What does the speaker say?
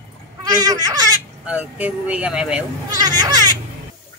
Kêu Ruby ra mẹ biểu.